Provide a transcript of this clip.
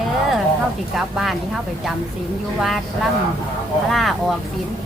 อเฮาสิกลับบ้านที่เฮาไปจำศีลอยู่วัดล่ำลาออกศีล